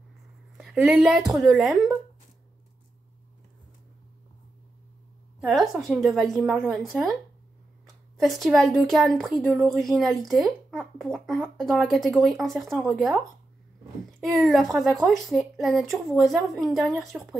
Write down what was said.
Les Lettres de Lembe. Voilà, c'est un film de Valdimar Johansson. Festival de Cannes, prix de l'originalité, dans la catégorie Un certain regard. Et la phrase accroche, c'est « La nature vous réserve une dernière surprise ».